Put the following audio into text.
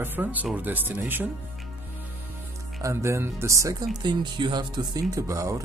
Reference or destination. And then the second thing you have to think about